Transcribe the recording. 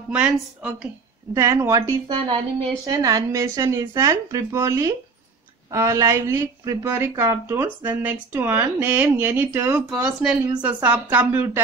Documents. Okay. Then what is an animation? Animation is an properly lively prepare cartoons. The next one, name any two personal uses of computer.